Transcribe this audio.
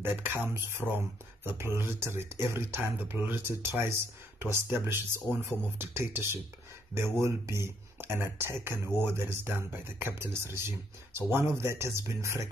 That comes from the proletariat. Every time the proletariat tries to establish its own form of dictatorship, there will be an attack and war that is done by the capitalist regime. So one of that has been.